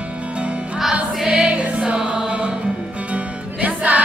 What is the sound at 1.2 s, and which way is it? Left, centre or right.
Music, centre.